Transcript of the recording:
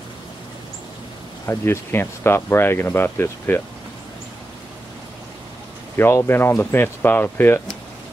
I just can't stop bragging about this pit. If y'all have been on the fence about a pit,